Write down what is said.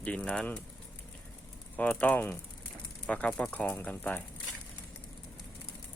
ดินนั้น ก็ต้อง ประคับประคองกันไป